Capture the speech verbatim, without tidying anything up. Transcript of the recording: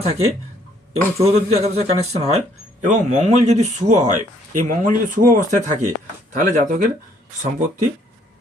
থাকে এবং চতুর্থ দ্বিতীয় একাদশের কানেকশন হয় এবং মঙ্গল যদি শুভ হয়, এই মঙ্গল যদি শুভ অবস্থায় থাকে, তাহলে জাতকের সম্পত্তি।